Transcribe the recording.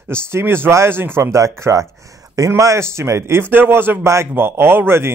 Steam is rising from that crack. In my estimate, if there was a magma already